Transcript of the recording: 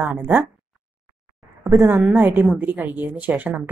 അപ്പോൾ ഇത് നന്നായിട്ട് ഈ മുന്തിരി കഴുകിയതിന് ശേഷം നമുക്ക്